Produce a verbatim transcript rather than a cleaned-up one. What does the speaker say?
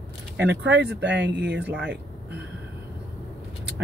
And the crazy thing is, like, I